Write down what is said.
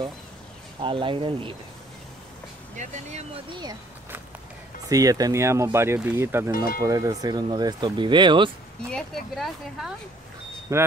Al aire libre. Ya teníamos días. Sí, ya teníamos varios días de no poder hacer uno de estos videos. Y este es gracias a...